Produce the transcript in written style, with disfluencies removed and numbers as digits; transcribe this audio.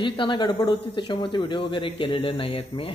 जी त्यांना गडबड होती त्याच्यामुळे ते व्हिडिओ वगैरे केलेले नाही आहेत मी.